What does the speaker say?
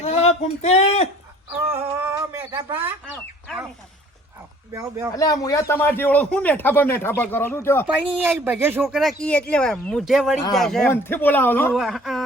આ ફૂમતે. ઓહો, મેઠાભા. આવો, આવો મેઠાભા. બેહો બેહો. અલ્યા મુયા તમાર જેવડો હું મેઠાભા મેઠાભા કરો છો કયો? પણ યાર બધે છોકરા કી એટલે મુજે વળી જાય છે. મોનથી બોલાવો છો. હોવે, હા.